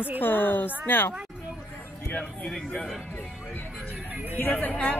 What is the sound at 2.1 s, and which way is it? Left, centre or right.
Speech, left.